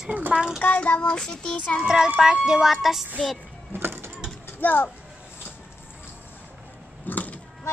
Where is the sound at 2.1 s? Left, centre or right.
Centre.